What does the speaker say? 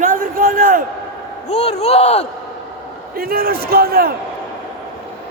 Kaldır kolunu. Vur vur. İndir şu kolunu.